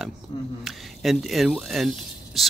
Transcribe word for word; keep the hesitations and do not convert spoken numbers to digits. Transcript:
Mm-hmm. And and and.